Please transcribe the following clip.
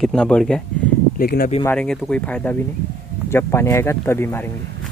कितना बढ़ गया है, लेकिन अभी मारेंगे तो कोई फ़ायदा भी नहीं, जब पानी आएगा तभी मारेंगे।